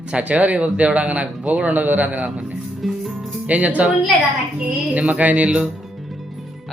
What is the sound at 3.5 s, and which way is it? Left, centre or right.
Speech, right.